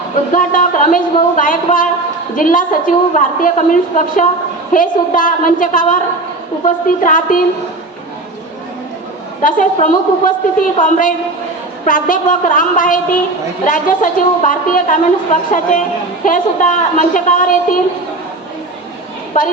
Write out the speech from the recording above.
उद्घाटक रमेश भाऊ गायकवाड, जिल्हा सचिव, भारतीय कम्युनिस्ट पक्ष, हे सुद्धा मंचकावर उपस्थित राहतील. तसेच प्रमुख उपस्थिती कॉम्रेड प्राध्यापक राम बाहेती, राज्य सचिव, भारतीय कम्युनिस्ट पक्षाचे, हे सुद्धा मंचकावर येतील.